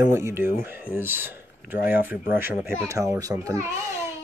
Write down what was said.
Then what you do is dry off your brush on a paper towel or something.